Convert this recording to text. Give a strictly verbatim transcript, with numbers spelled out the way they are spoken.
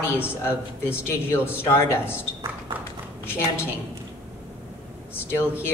Bodies of vestigial stardust, chanting, still here.